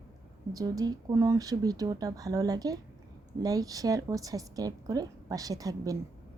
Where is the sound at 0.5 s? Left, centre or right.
Centre.